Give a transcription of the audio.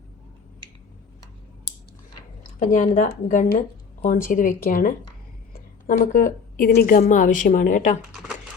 അപ്പം ഞാനിതാ gun on ചെയ്ത് വെക്കുകയാണ്. നമുക്ക് ഇതിന് ഗം ആവശ്യമാണ് കേട്ടോ.